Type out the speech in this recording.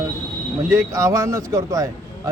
म्हणजे एक आव्हानच करतो आहे.